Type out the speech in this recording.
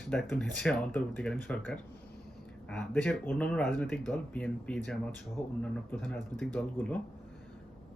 দায়িত্ব নিয়েছে অন্তর্বর্তীকালীন সরকার। দেশের অন্যান্য রাজনৈতিক দল, বিএনপি, জামাত সহ অন্যান্য প্রধান রাজনৈতিক দলগুলো।